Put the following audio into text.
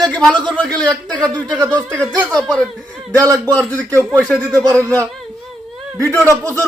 ভালো করবে গেলে 1 টাকা, 2 টাকা, 10 টাকা যে যা পারেন দেয়া লাগবো। আর যদি কেউ পয়সা দিতে পারেন না, ভিডিওটা প্রচুর।